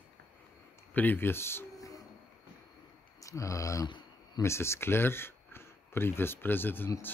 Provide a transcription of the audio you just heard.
Previous Mrs. Claire, previous president.